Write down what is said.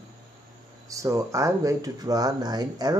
So I'm going to draw 9 arrow.